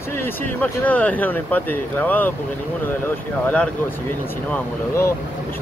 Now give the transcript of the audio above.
Sí, más que nada era un empate clavado porque ninguno de los dos llegaba al arco, si bien insinuábamos los dos, ellos